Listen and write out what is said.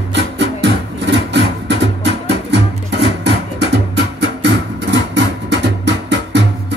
(no speech)